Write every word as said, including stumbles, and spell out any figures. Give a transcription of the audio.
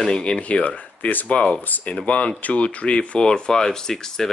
In here, these valves in one, two, three, four, five, six, seven.